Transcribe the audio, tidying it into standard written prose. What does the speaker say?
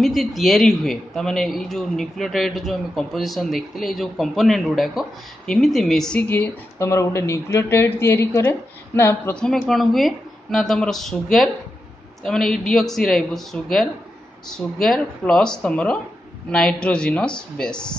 କେମିତି ତିଆରି ହୁଏ? ତାମାନେ ଏଇ ଯେଉଁ ନ୍ୟୁକ୍ଲିଓଟାଇଡ଼୍ ଯେଉଁ ଆମେ କମ୍ପୋଜିସନ୍ ଦେଖିଥିଲେ, ଏଇ ଯେଉଁ କମ୍ପୋନେଣ୍ଟ ଗୁଡ଼ାକ କେମିତି ମିଶିକି ତୁମର ଗୋଟେ ନ୍ୟୁକ୍ଲିଓଟାଇଡ଼୍ ତିଆରି କରେ ନା, ପ୍ରଥମେ କ'ଣ ହୁଏ ନା, ତୁମର ସୁଗାର, ତାମାନେ ଏଇ ଡିଅକ୍ସି ରାଇବୋ ସୁଗାର ପ୍ଲସ୍ ତୁମର ନାଇଟ୍ରୋଜିନସ୍ ବେସ୍।